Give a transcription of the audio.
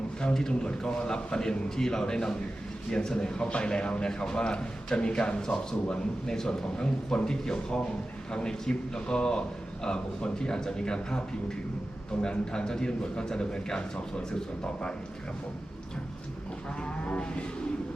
เจ้าที่ตำรวจก็รับประเด็นที่เราได้นำเรียนเสนอเข้าไปแล้วนะครับ ว่าจะมีการสอบสวนในส่วนของทั้งบุคคลที่เกี่ยวข้องทั้งในคลิป แล้วก็บุคคลที่อาจจะมีการพาดพิงถึง ตรงนั้นทางเจ้าที่ตำรวจก็จะดำเนินการสอบสวนสืบสวนต่อไปครับผม โอเค